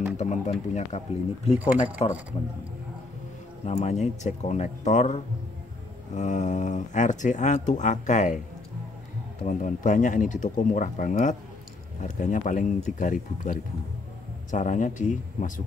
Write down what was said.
Teman-teman punya kabel ini, beli konektor teman-teman. Namanya jack konektor RCA to Akai teman-teman. Banyak ini di toko, murah banget, harganya paling 3.000 2.000. Caranya dimasukkan.